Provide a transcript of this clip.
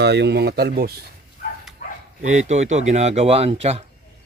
Yung mga talbos. Eh, ito ginagawaan siya.